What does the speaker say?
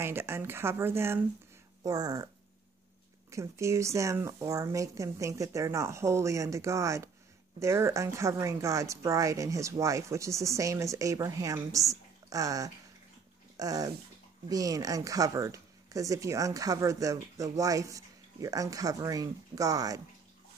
To uncover them or confuse them or make them think that they're not holy unto God. They're uncovering God's bride and his wife, which is the same as Abraham's being uncovered. Because if you uncover the wife, you're uncovering God.